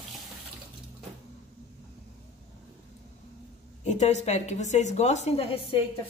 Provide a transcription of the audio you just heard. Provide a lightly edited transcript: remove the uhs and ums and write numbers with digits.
Então, eu espero que vocês gostem da receita.